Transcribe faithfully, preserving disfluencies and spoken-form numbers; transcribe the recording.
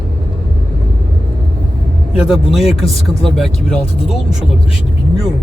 Ya da buna yakın sıkıntılar belki bir altıda da olmuş olabilir. Şimdi bilmiyorum.